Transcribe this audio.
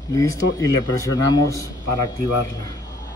Listo, y le presionamos para activarla.